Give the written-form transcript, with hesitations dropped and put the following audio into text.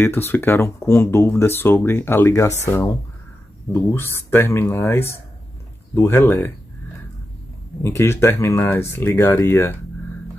Ficaram com dúvidas sobre a ligação dos terminais do relé. Em que terminais ligaria